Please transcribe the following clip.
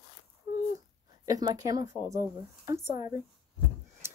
If my camera falls over, I'm sorry.